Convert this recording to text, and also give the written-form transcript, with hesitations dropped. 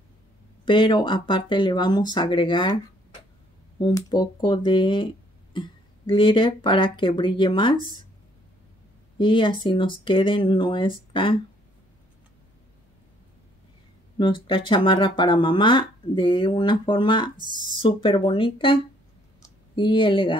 Pero aparte le vamos a agregar un poco de glitter para que brille más y así nos quede nuestra chamarra para mamá de una forma súper bonita y elegante.